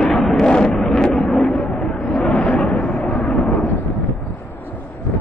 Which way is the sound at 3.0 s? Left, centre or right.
Left.